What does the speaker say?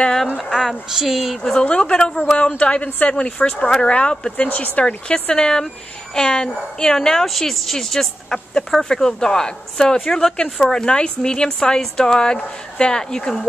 Them. She was a little bit overwhelmed, Dyben said, when he first brought her out, but then she started kissing him, and you know, now she's just the perfect little dog. So if you're looking for a nice medium-sized dog that you can